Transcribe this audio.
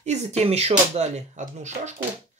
И затем еще отдали одну шашку.